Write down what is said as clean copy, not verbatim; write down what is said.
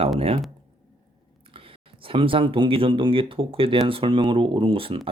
나오네요. 삼상 동기전동기 토크에 대한 설명으로 옳은 것은?